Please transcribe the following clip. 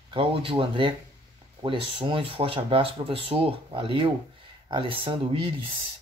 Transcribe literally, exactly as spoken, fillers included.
Cláudio André Coleções, forte abraço, professor. Valeu. Alessandro Iris.